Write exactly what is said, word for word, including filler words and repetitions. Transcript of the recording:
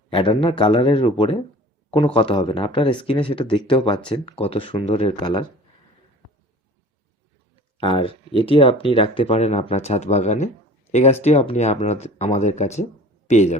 অ্যাডান্নার কালারের উপরে কোনো কথা হবে না, আপনারা স্ক্রিনে সেটা দেখতেও পাচ্ছেন কত সুন্দরের কালার। আর এটি আপনি রাখতে পারেন আপনার ছাদ বাগানে। এই গাছটিও আপনি আপনার আমাদের কাছে পেয়ে যাবেন।